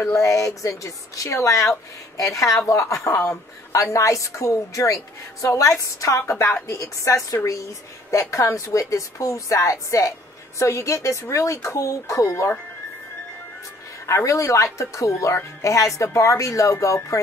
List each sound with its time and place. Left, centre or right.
0.0 s speech: left
14.0 s speech: left